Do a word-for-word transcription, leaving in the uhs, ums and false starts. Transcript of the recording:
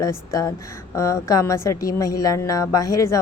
असतात. कामासाठी महिलांना बाहेर जावं.